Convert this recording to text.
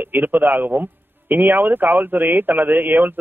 இருப்பதாகவும் இனியாவது காவல்துறையை தனது ஏவல்.